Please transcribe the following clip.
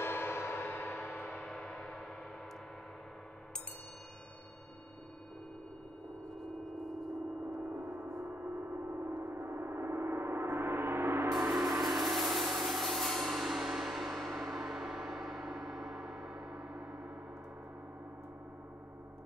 (no speech)